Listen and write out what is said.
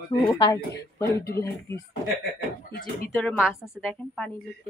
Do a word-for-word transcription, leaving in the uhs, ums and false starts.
Why why you do like this? এই যে ভিতরে মাছ আছে দেখেন, পানি।